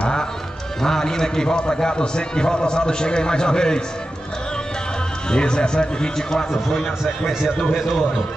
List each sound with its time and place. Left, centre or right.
0.0 s music: left
0.8 s a man's voice: centre
5.3 s a man's voice: left
6.3 s a man's voice: centre
7.2 s a man's voice: centre